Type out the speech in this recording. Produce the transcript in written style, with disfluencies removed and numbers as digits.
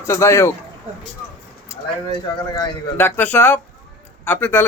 আচ্ছা যাই হোক, ডাক্তার সাহেব আপনি তাহলে।